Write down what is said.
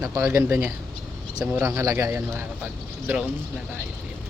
Napakaganda niya. Sa murang halaga yan, makakapag-drone na tayo. Ayan.